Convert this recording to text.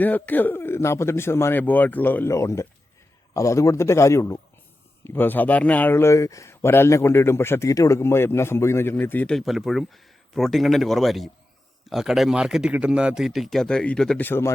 ഇതൊക്കെ 42% എബോ ആയിട്ടുള്ള എല്ലാം ഉണ്ട്. അത് കൊടുത്തിട്ടേ കാര്യമുള്ളൂ. ഇപ്പോൾ സാധാരണ ആളുകൾ വരാലിനെ കൊണ്ടിടും, പക്ഷേ തീറ്റ കൊടുക്കുമ്പോൾ എന്നാ സംഭവിക്കുന്നത് വെച്ചിട്ടുണ്ടെങ്കിൽ തീറ്റ പലപ്പോഴും പ്രോട്ടീൻ കണ്ടൻറ്റ് കുറവായിരിക്കും. ആ കടയിൽ മാർക്കറ്റിൽ കിട്ടുന്ന തീറ്റയ്ക്കകത്ത് 28%